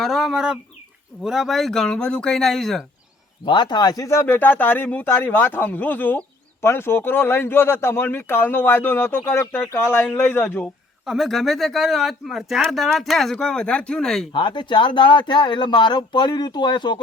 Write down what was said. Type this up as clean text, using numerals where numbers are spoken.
મારા ભૂરાભાઈ ઘણું બધું કહીને આવ્યું છે. વાત હાચી છે બેટા તારી, હું તારી વાત સમજુ છું, પણ છોકરો લઈને જો તો તમને મેં કાલનો વાયદો નતો કર્યો કે તમે કાલ આવીને લઈ જજો? અમે ગમે તે કર્યો, આ 4 દાડા થયા છે, કોઈ વધારે થયું નહીં. હા, તે 4 દાડા થયા એટલે મારે પડી રહ્યું તું હવે છોકરો.